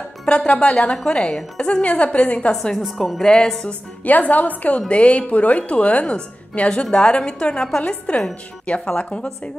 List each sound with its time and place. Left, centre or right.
0.2 s music: centre
0.5 s a woman's voice: left
1.8 s a woman's voice: left
2.8 s a woman's voice: centre
3.6 s a woman's voice: left
4.7 s a woman's voice: left